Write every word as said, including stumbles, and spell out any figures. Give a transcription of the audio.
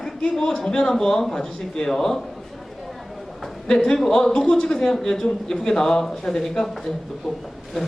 끼고 정면 한번 봐주실게요. 네, 들고 어 놓고 찍으세요. 예, 좀 예쁘게 나와셔야 되니까. 네, 놓고. 네.